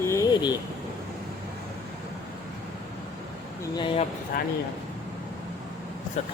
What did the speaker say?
ดี ยังไงครับสถานีครับ